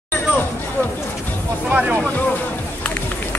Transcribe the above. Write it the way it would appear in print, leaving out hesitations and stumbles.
Mario.